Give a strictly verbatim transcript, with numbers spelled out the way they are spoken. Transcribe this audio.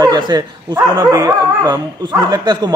जैसे उसको ना भी उस मुझे लगता है उसको।